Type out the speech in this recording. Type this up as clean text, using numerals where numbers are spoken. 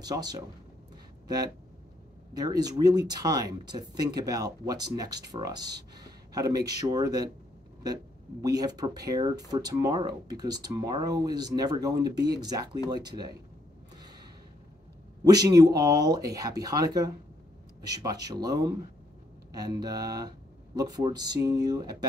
Also, that there is really time to think about what's next for us, how to make sure that we have prepared for tomorrow, because tomorrow is never going to be exactly like today. Wishing you all a happy Hanukkah, a Shabbat Shalom, and look forward to seeing you at